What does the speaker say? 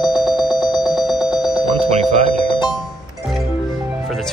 125 there. For the